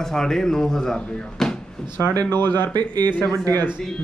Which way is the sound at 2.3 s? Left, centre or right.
Left.